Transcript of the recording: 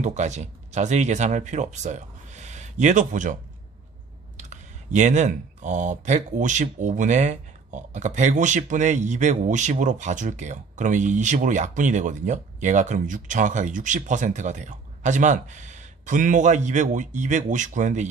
정도까지 자세히 계산할 필요 없어요. 얘도 보죠. 얘는 155분의 그러니까 150분의 250으로 봐줄게요. 그러면 이게 20으로 약분이 되거든요. 얘가 그럼 정확하게 60%가 돼요. 하지만 분모가 259였는데.